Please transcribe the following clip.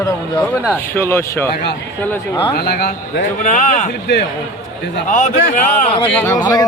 1600।